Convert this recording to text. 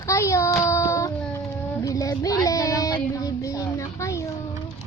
Kayo. Bili-bili, bili-bili na kayo.